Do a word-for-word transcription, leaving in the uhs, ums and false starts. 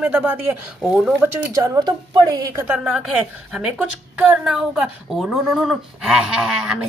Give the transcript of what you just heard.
में दबा दिया। ओ नो बच्चों, ये जानवर तो बड़े ही खतरनाक है, हमें कुछ करना होगा। ओ no no no no, है है हमें।